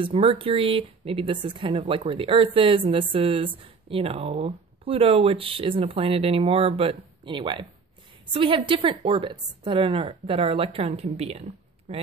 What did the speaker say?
Mercury, maybe this is kind of like where the Earth is, and this is, you know, Pluto, which isn't a planet anymore, but anyway. So we have different orbits that our electron can be in, right?